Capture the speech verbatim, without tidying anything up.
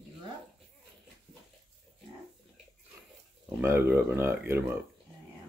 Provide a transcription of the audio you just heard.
You up? Yeah. No matter if they're up or not, get them up. I am.